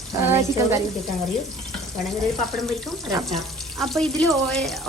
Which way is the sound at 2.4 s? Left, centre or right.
Centre.